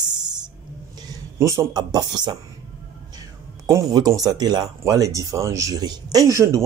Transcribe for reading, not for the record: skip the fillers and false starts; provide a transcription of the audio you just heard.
Nous sommes à Bafoussam. Comme vous pouvez constater là, voilà les différents jurys. Un jeune de